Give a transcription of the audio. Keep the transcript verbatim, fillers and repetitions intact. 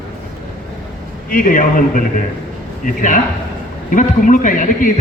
ಈಗ ಯಾವ ಹಂತದಲ್ಲಿದೆ ಈ ಇದಾ? ಇವತ್ತು ಕುಂಬಳಕಾಯಿ, ಅದಕ್ಕೆ ಇದು.